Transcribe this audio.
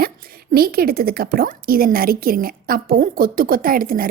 நீக்கி எடுத்ததுக்கப்புறம் இதை நறுக்கிடுங்க. அப்போவும் கொத்து கொத்தாக எடுத்து.